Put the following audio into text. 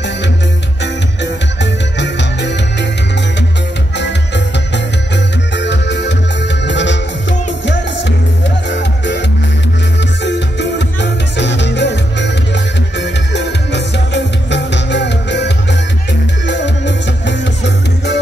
¿Cómo quieres que viviera si tú nunca me has querido? Tú no sabes, vida mía, lo mucho que yo he sufrido.